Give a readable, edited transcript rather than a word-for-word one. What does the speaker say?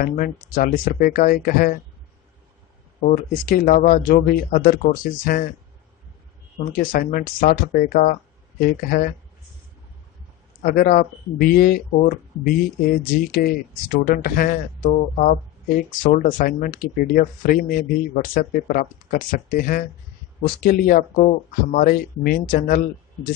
Assignment 40 रुपये का एक है और इसके अलावा जो भी अदर कोर्सेज हैं उनके असाइनमेंट 60 रुपये का एक है। अगर आप BA और BAG के स्टूडेंट हैं तो आप एक सोल्ड असाइनमेंट की PDF free में भी व्हाट्सएप पे प्राप्त कर सकते हैं। उसके लिए आपको हमारे मेन चैनल।